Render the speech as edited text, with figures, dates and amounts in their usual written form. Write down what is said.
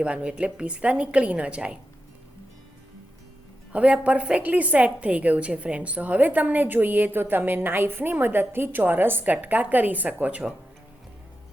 દેવાનું, એટલે પિસ્તા નીકળી ન જાય. હવે આ પરફેક્ટલી સેટ થઈ ગયું છે ફ્રેન્ડ્સ. તો હવે તમને જોઈએ તો તમે નાઈફની મદદથી ચોરસ કટકા કરી શકો છો.